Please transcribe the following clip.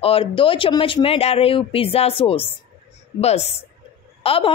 और 2 चम्मच मैं डाल रही हूँ पिज़्ज़ा सॉस। बस अब।